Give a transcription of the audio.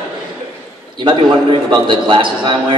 You might be wondering about the glasses I'm wearing.